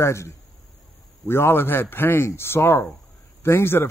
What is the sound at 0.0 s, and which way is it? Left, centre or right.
Speech, left.